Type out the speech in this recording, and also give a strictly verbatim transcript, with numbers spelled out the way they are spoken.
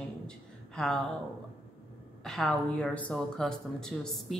How, how we are so accustomed to speaking.